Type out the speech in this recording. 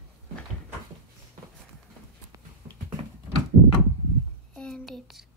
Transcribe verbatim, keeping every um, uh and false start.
And it's